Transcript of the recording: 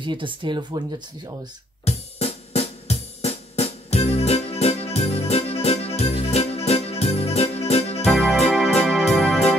Geht das Telefon jetzt nicht aus?